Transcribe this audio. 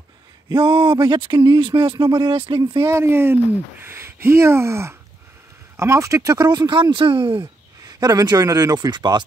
Ja, aber jetzt genießen wir erst nochmal die restlichen Ferien. Hier, am Aufstieg zur großen Kanzel. Ja, dann wünsche ich euch natürlich noch viel Spaß.